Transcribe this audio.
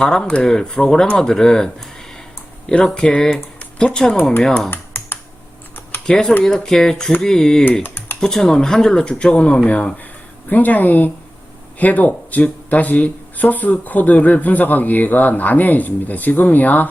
사람들, 프로그래머들은 이렇게 붙여놓으면 계속 이렇게 줄이 붙여놓으면 한 줄로 쭉 적어 놓으면 굉장히 해독, 즉 다시 소스 코드를 분석하기가 난해해집니다. 지금이야.